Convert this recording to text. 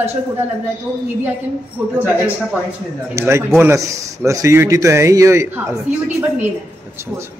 Cultural Kota लग रहा है तो maybe I can go to अच्छा, एक्स्ट्रा पॉइंट्स मिल जाते हैं। लाइक बोनस, मतलब सीयूईटी तो है ही ये। हाँ, CUET but main है। अच्छा।